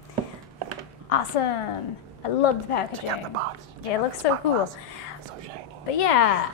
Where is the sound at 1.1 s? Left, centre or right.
Left.